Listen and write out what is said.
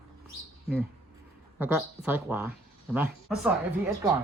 นี่ แล้วก็ซ้ายขวา เห็นไหมทดสอบ FPS ก่อน